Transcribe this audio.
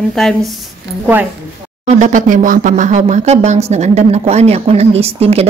Sometimes quiet. Dapat nimo ang pamahaw, mga kabangs, nagandam na ko ani ako nang gi-steam kay.